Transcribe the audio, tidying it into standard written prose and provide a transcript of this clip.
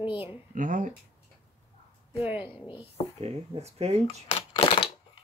Mean. You're me. Okay, next page.